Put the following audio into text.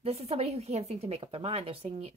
This is somebody who can't seem to make up their mind. They're